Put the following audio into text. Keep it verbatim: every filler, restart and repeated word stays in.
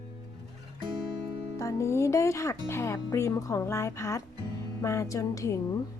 ตอนนี้ได้ถักแถบริมของลายพัด มาจนถึง